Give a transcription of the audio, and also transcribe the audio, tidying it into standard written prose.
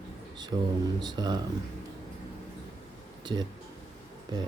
2 3 7 8